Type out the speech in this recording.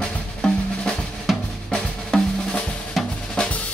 (no speech)